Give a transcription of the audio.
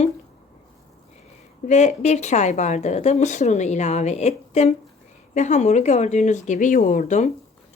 Ve bir çay bardağı da mısır unu ilave ettim. Ve hamuru gördüğünüz gibi yoğurdum.